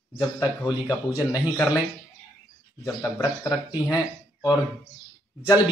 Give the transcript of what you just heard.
जब तक होली का पूजन नहीं कर लें, जब तक व्रत रखती हैं और जल भी।